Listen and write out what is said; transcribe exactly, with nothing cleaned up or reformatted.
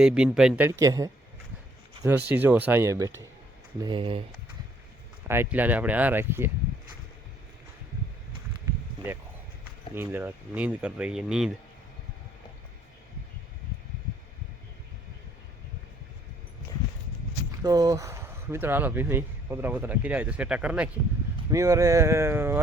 બે બિનભાઈ તડકે હે. જર્સી જો સાંયે બેઠી ને આ એટલાને આપણે આ રાખીએ. देखो, नींद नींद कर रही है, नींद. તો મિત્રો, હાલો ભીમી પોતરા પોતરા કર્યા હોય તો સેટા કરી નાખીએ. મી વરે.